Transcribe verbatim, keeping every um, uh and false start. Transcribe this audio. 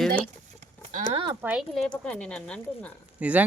ఆ, పైకి లేపకండి నన్ను అంటున్నా. నిజంగా.